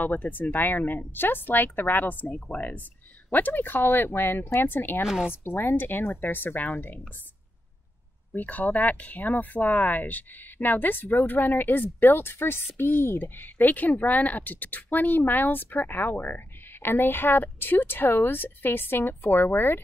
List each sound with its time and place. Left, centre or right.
0.0 s a woman's voice: left
5.0 s speech: centre
5.3 s a woman's voice: left
8.4 s a woman's voice: left